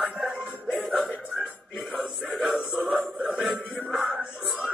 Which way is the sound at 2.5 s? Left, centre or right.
Right.